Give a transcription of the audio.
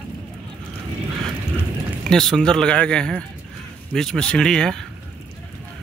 इतने सुंदर लगाए गए हैं, बीच में सीढ़ी है।